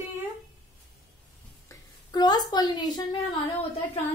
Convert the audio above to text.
हैं। Cross pollination में हमारा होता है।